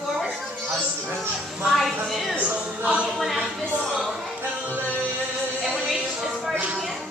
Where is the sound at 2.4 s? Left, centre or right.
Right.